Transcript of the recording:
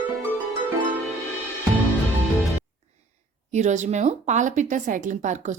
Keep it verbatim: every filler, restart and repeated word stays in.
ఈరోజు మేము పాలపిట్ట cycling park.